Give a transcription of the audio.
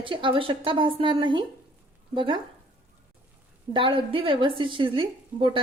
आवश्यकता भासणार नाही. बघा, डाळ अगदी व्यवस्थित शिजली. बोटाने.